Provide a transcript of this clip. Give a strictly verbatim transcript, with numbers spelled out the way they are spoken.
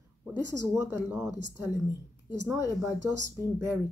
Well, this is what the Lord is telling me. It's not about just being buried.